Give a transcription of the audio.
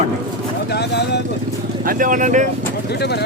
అంతే ఉండండి.